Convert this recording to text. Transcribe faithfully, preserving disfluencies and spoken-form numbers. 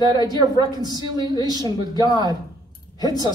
That idea of reconciliation with God hits us.